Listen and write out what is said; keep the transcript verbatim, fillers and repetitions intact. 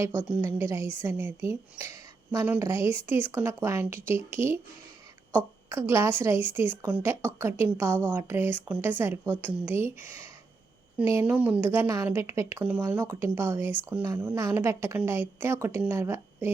అయిపోతుందండి రైస్ అనేది. మనం రైస్ తీసుకున్న క్వాంటిటీకి ఒక్క గ్లాస్ రైస్ తీసుకుంటే ఒక్కటి పావు వాటర్ వేసుకుంటే సరిపోతుంది. నేను ముందుగా నానబెట్టి పెట్టుకున్న వలన ఒకటి పావు వేసుకున్నాను. నానబెట్టకుండా అయితే ఒకటిన్నర.